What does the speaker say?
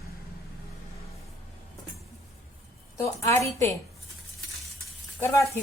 તો આ રીતે કરવાથી.